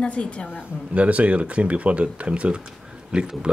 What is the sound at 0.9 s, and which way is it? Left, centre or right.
Speech, right.